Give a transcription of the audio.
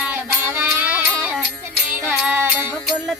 బావా. డబ్బు.